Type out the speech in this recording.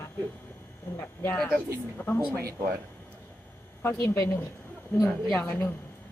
เป็นแบบย่าง ได้กิน ก็ต้อง กุ้งไปกี่ตัว ก็กินไปหนึ่งหนึ่งอย่างละหนึ่ง